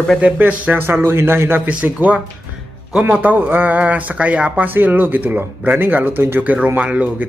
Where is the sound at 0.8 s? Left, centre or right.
Right.